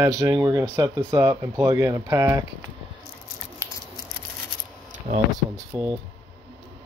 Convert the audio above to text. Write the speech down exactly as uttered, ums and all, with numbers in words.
Imagining we're gonna set this up and plug in a pack. Oh, this one's full.